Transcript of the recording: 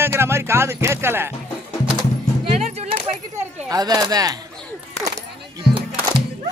மாதிரி காது கேட்கல. எனர்ஜி உள்ள போய்கிட்டே இருக்கேன். அதான் அதான்.